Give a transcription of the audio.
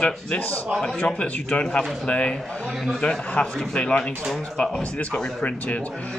This, like Droplets, you don't have to play, and you don't have to play Lightning Storms, but obviously this got reprinted.